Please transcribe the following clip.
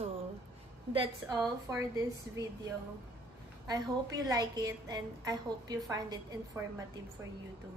So, that's all for this video. I hope you like it and I hope you find it informative for you too.